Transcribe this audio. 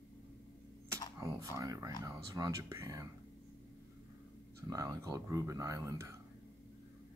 I won't find it right now. It's around Japan. It's an island called Reuben Island.